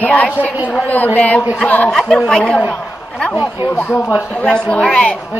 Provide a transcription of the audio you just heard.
Our students are good, babe. I can fight them and I won't fool that. So much. All right.